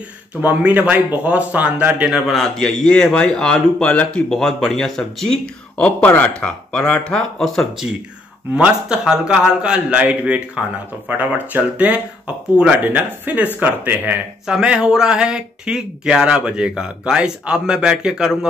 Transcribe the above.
तो मम्मी ने भाई बहुत शानदार डिनर बना दिया। ये है भाई आलू पालक की बहुत बढ़िया सब्जी और पराठा, पराठा और सब्जी, मस्त हल्का हल्का लाइट वेट खाना। तो फटाफट चलते हैं और पूरा डिनर फिनिश करते हैं। समय हो रहा है ठीक 11 बजे का। गाइस अब मैं बैठ के करूंगा।